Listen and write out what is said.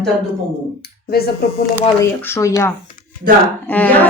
Допомогу. Ви запропонували, якщо я Да, я